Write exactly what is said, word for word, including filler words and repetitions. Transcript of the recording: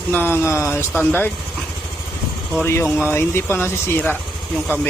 Ng ah, standard or yung ah, hindi pa nasisira yung kambyo.